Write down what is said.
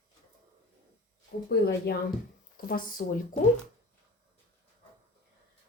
Купила я квасольку.